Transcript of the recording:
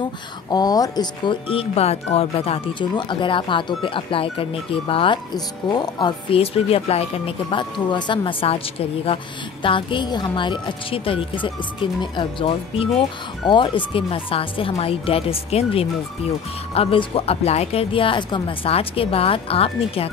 और इसको एक बात और बताती चलूँ, अगर आप हाथों पे अप्लाई करने के बाद इसको और फेस पे भी अप्लाई करने के बाद थोड़ा सा मसाज करिएगा ताकि ये हमारे अच्छी तरीके से स्किन में एब्जॉर्ब भी हो और इसके मसाज से हमारी dead skin remove भी हो। अब इसको अप्लाई कर दिया, इसको मसाज के बाद आपने क्या